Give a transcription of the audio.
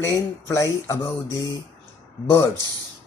Plane fly above the birds.